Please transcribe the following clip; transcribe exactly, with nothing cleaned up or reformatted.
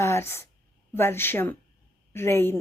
Showers వర్షం, rain.